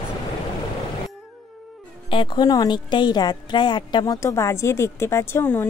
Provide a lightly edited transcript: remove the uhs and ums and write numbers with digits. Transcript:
এখন অনেকটাই রাত, প্রায় 8টা মতো বাজে। দেখতে পাচ্ছ উনুনে।